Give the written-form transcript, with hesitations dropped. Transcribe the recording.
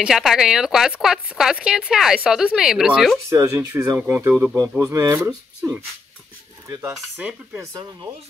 Gente já tá ganhando quase R$ 500 só dos membros, viu? Eu acho que se a gente fizer um conteúdo bom pros membros, sim. Porque tá sempre pensando nos